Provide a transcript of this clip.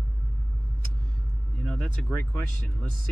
You know, that's a great question. Let's see.